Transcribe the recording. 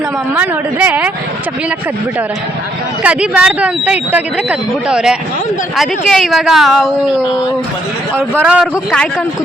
ನಮ್ಮಮ್ಮ ನೋಡಿದ್ರೆ ಚಪ್ಪಲಿನ ಕದ್ಬಿಟ್ಟವ್ರೆ. ಕದಿಬಾರ್ದು ಅಂತ ಇಟ್ಟೋಗಿದ್ರೆ ಕದ್ಬಿಟ್ಟವ್ರೆ. ಅದಕ್ಕೆ ಇವಾಗ ಅವ್ರು ಬರೋವರೆಗೂ ಕಾಯ್ಕೊಂಡು.